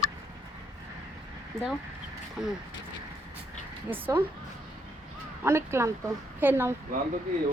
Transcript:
দাও, থামো। গেছো, অনেক ক্লান্ত, খেয়ে নাও। ক্লান্ত কি?